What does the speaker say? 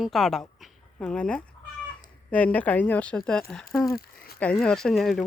കാടാവും. അങ്ങനെ എന്റെ കഴിഞ്ഞ വർഷം ഞാൻ.